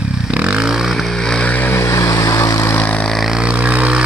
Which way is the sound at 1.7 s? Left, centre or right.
Left.